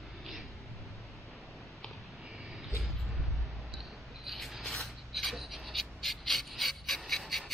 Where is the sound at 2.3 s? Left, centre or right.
Centre.